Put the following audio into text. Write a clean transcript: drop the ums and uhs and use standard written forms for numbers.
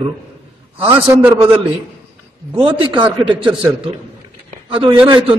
ಆ ಸಂದರ್ಭದಲ್ಲಿ ಗೋತಿಕ್ ಆರ್ಕಿಟೆಕ್ಚರ್ ಸೇರ್ತು. ಅದು ಏನಾಯಿತು?